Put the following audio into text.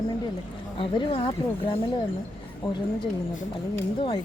വേണ്ടിയല്ലേ അവരും ആ പ്രോഗ്രാമിൽ വന്ന് ഓരോന്നും ചെയ്യുന്നതും അല്ലെങ്കിൽ എന്തോ.